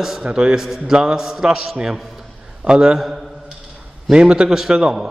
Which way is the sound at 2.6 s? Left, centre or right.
Centre.